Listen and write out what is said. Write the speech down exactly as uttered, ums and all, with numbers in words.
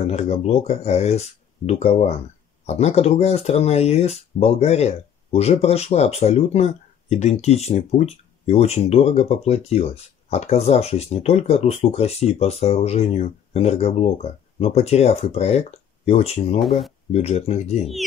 энергоблока АЭС Дукованы. Однако другая страна ЕС, Болгария, уже прошла абсолютно идентичный путь и очень дорого поплатилась, отказавшись не только от услуг России по сооружению энергоблока, но потеряв и проект, и очень много бюджетных денег.